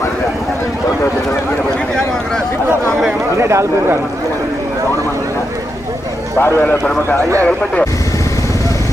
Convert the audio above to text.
பின்னாடி ஆள் போயிருக்காங்க. பார்வையாளர் பெருமக்கள் ஐயா ஹெல்மெட்.